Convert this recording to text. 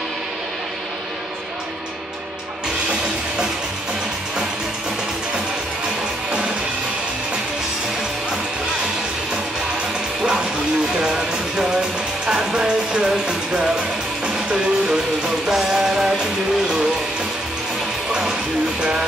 Well, you can enjoy adventure to death. It is better to you. Well, you can.